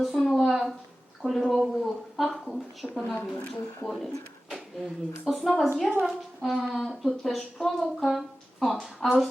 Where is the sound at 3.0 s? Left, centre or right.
Left.